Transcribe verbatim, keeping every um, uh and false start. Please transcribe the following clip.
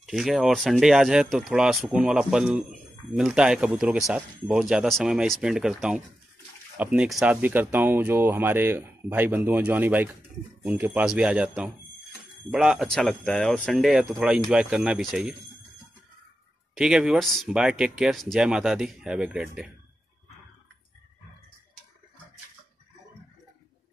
ठीक है, और संडे आज है तो थोड़ा सुकून वाला पल मिलता है कबूतरों के साथ। बहुत ज़्यादा समय मैं स्पेंड करता हूँ, अपने के साथ भी करता हूँ, जो हमारे भाई बंधु हैं जॉनी भाई, उनके पास भी आ जाता हूँ, बड़ा अच्छा लगता है। और संडे है तो थोड़ा इंजॉय करना भी चाहिए। ठीक है viewers, bye, take care, जय माता दी, have a great day.